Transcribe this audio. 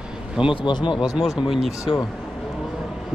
Но, возможно, мы не все.